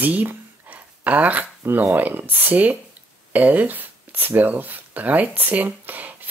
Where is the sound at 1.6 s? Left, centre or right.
Right.